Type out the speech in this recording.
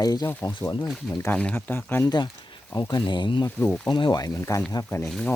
เจ้าของสวนด้วยเหมือนกันนะครับถ้าครั้นจะเอาแขนงมาปลูกก็ไม่ไหวเหมือนกันครับแขนงง